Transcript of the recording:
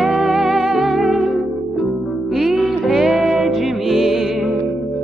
E redimir.